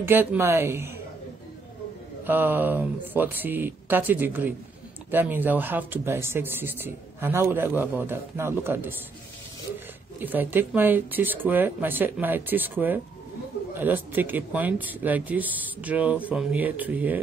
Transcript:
Get my 30 degree, that means I will have to bisect 60. And how would I go about that? Now look at this. If I take my T-square, my T-square, I just take a point like this, draw from here to here.